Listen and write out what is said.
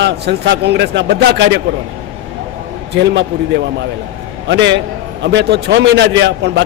સંસ્થા કોંગ્રેસના બધા કાર્યકરોને જેલમાં પૂરી દેવામાં આવેલા અને અમે તો 6 મહિના જ રહ્યા, પણ.